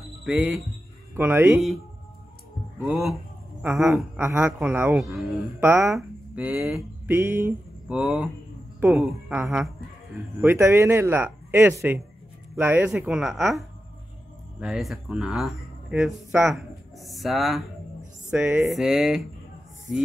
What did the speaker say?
Pe. Con la I. Pi. Po. Ajá, pu. Ajá, con la U. Pa. Pe. Pi. Po. Pu. Ajá. Ahorita viene la S. La S con la A. La S con la A. Es sa. Sa. Se. Se. Si.